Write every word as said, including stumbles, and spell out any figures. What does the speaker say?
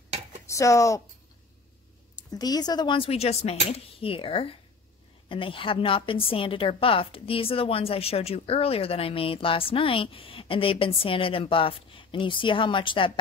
So these are the ones we just made here, and they have not been sanded or buffed. These are the ones I showed you earlier that I made last night, and they've been sanded and buffed. And you see how much that